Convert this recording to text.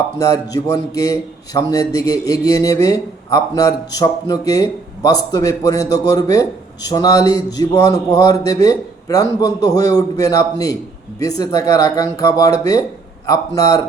আপনার জীবনকে সামনের দিকে এগিয়ে নেবে, আপনার স্বপ্নকে বাস্তবে পরিণত করবে, সোনালি জীবন উপহার দেবে, প্রাণবন্ত হয়ে উঠবেন আপনি, বেঁচে থাকার আকাঙ্ক্ষা বাড়বে আপনার।